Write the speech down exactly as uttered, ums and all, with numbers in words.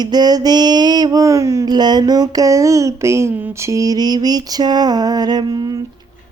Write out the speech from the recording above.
దేవుండ్లను కల్పించిరి విచారం.